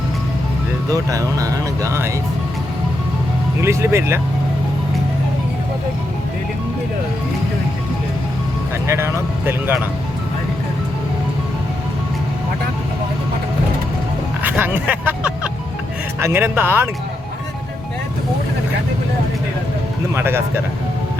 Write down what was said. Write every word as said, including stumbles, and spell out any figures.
ഇതേതോ town ആണ് guys. ഇംഗ്ലീഷിൽ പേരില്ല. കന്നഡാണോ തെലുങ്കാണോ? അങ്ങനെ അങ്ങനെ എന്താണ്? ഇത് മഡഗാസ്കറാ.